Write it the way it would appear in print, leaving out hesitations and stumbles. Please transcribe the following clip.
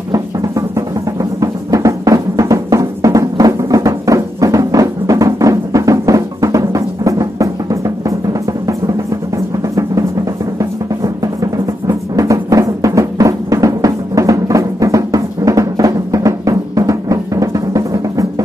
(no speech)